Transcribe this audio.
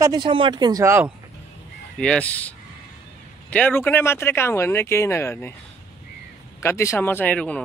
कतिसम्म अट्किन्छ? आऊ। यस, त्यहाँ रुक्ने मात्रै काम गर्ने, केही नगर्ने। कतिसम्म चाहिँ रुक्नु?